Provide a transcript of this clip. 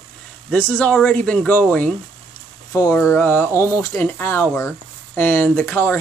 This has already been going for almost an hour, and the color